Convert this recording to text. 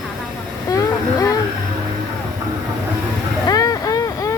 อืมอืมอืมอืมอืม